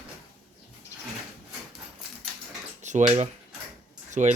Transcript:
สวยบ่ สวย